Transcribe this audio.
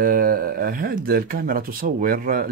هذه الكاميرا تصور.